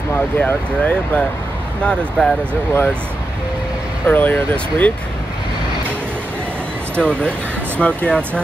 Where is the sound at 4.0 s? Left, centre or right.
Left.